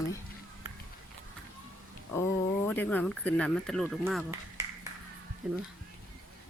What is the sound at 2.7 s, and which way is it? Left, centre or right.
Speech, centre.